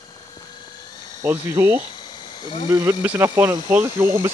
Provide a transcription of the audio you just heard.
Vorsichtig hoch. Wird ein bisschen nach vorne, vorsichtig hoch, ein bisschen.